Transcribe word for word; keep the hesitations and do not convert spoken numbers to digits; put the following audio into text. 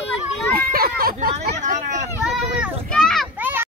If you want to get on or off, you just have to wait till it comes.